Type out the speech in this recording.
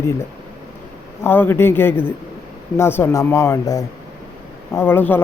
தெரியல. அவகிட்டையும் கேட்குது, என்ன சொன்ன அம்மாவாண்ட? அவளும் சொல்ல.